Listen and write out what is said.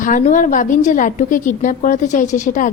ভানু আর বাবিন যে লাট্টুকে কিডন্যাপ করাতে চাইছে সেটা।